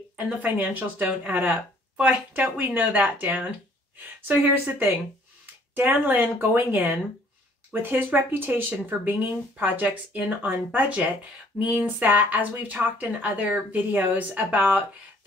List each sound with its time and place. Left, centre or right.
0.4 s speech: right